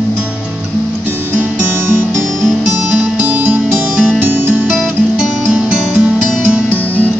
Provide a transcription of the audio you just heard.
(no speech)